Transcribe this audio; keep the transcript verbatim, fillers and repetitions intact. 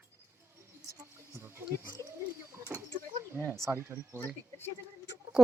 কি পরে? হ্যাঁ, শাড়ি টাড়ি পরে।